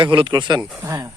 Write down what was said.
হলুদ করছেন? হ্যাঁ।